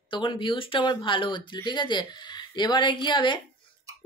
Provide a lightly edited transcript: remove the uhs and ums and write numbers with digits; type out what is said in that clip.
তখন ভিউজটা আমার ভালো হচ্ছিলো, ঠিক আছে। এবারে কী হবে?